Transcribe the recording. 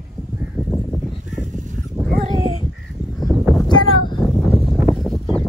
अरे चलो।